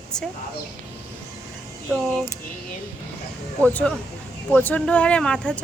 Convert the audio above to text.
তো প্রচণ্ড হারে মাথা।